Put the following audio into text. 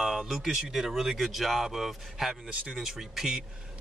Lucas, you did a really good job of having the students repeat.